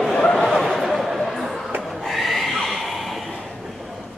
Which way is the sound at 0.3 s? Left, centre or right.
Centre.